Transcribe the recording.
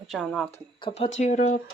Ocağın altını kapatıyorum.